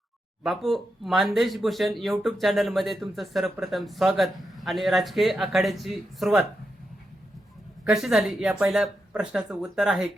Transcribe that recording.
बापू, Mandesh Bhushan YouTube चॅनलमध्ये तुमचं सर्वप्रथम स्वागत आणि राजकीय आखाड्याची सुरुवात कशी झाली या पहिल्या प्रश्नाचं उत्तर आहे.